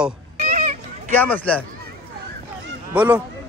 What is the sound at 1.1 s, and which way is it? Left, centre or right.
Speech, centre.